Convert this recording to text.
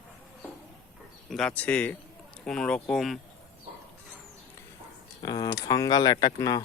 গাছে কোনো রকম ফাঙ্গাল অ্যাটাক না।